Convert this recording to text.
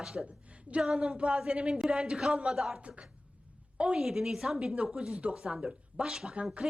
Başladı. Canım pazenimin direnci kalmadı artık. 17 Nisan 1994 Başbakan.